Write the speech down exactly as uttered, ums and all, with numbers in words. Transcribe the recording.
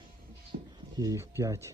Є їх п'ять.